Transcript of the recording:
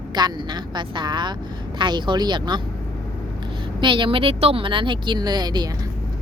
กันนะ ภาษาไทยเขาเรียกเนาะ แม่ยังไม่ได้ต้มอันนั้นให้กินเลยไอเดีย